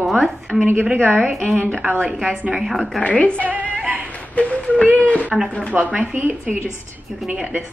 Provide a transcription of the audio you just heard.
I'm gonna give it a go and I'll let you guys know how it goes. This is weird. I'm not gonna vlog my feet, so you're gonna get this.